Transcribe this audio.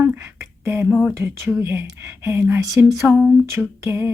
그때 모두 주의 행하심 송축해.